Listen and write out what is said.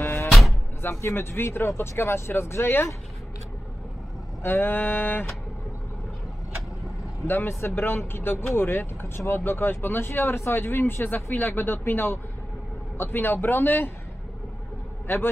Zamkniemy drzwi, trochę poczekam, aż się rozgrzeje. Damy sobie bronki do góry, tylko trzeba odblokować podnosi. Dobra, słuchajcie, widzimy się za chwilę, jak będę odpinał brony. Bo